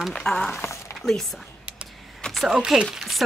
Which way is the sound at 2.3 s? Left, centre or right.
Centre.